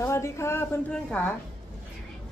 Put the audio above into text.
สวัสดีค่ะเพื่อนๆค่ะ